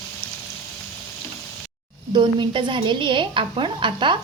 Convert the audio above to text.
2 मिनटं झालेली आहे. आपण आता